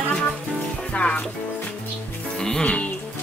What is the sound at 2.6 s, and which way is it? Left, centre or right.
Speech, left.